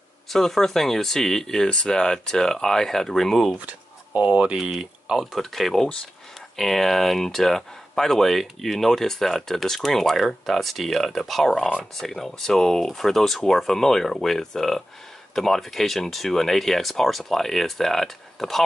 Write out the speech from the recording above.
So the first thing you see is that I had removed all the output cables, and by the way, you notice that the screen wire, that's the power on signal. So for those who are familiar with the modification to an ATX power supply, is that the power